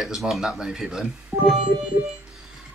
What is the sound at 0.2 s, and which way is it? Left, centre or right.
Speech, centre.